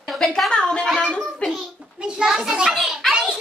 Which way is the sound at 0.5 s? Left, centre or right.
Centre.